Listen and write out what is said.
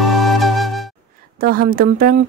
To ham tumpeng.